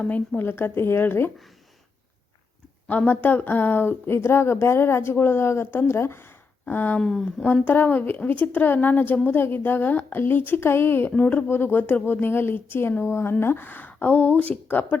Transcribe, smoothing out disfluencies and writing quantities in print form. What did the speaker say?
Comment ಮೂಲಕ ಹೇಳ್ರಿ. ಮತ್ತು ಇದ್ರಾಗ ಬೇರೆ ರಾಜ್ಯಗಳದಾಗತ್ತಂದ್ರೆ ಒಂಥರ ವಿಚಿತ್ರ. ನಾನು ಜಮ್ಮುದಾಗಿದ್ದಾಗ ಲೀಚಿಕಾಯಿ ನೋಡಿರ್ಬೋದು, ಗೊತ್ತಿರ್ಬೋದು ನಿಂಗೆ ಲೀಚಿ ಅನ್ನುವ ಹಣ್ಣು. ಅವು ಸಿಕ್ಕಾಪಟ್ಟೆ.